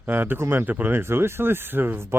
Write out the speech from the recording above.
Документи про них залишились. В